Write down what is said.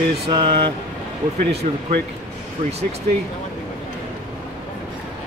Is we'll finish with a quick 360.